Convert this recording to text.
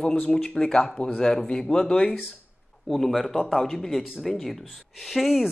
Vamos multiplicar por 0,2 o número total de bilhetes vendidos. X